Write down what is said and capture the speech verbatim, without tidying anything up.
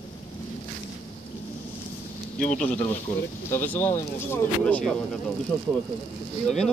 Йому теж треба скоро. Та визивали йому вже скоро, врачі його оглядали. І що скоро каже? Та він.